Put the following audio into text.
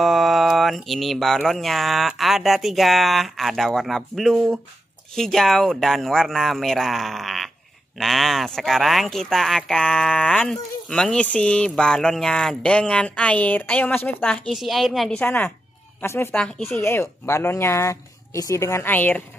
Ini balonnya ada tiga, ada warna blue, hijau, dan warna merah. Nah, sekarang kita akan mengisi balonnya dengan air. Ayo Mas Miftah, isi airnya di sana. Mas Miftah, isi, ayo balonnya isi dengan air.